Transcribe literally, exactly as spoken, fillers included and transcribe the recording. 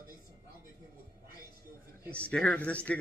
They surrounded him with riot shields and He's scared of this nigga.